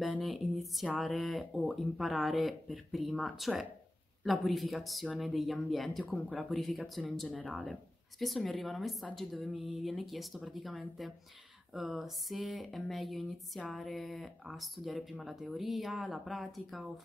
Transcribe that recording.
Bene iniziare o imparare per prima, cioè la purificazione degli ambienti o comunque la purificazione in generale. Spesso mi arrivano messaggi dove mi viene chiesto praticamente se è meglio iniziare a studiare prima la teoria, la pratica o